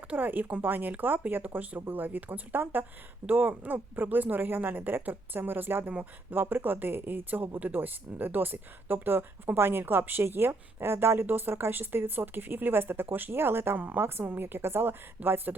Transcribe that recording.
І в компанії El Club я також зробила від консультанта до, ну, приблизно регіональний директор. Це ми розглянемо два приклади, і цього буде досить. Тобто в компанії El Club ще є далі до 46%, і в Лівеста також є, але там максимум, як я казала, 21.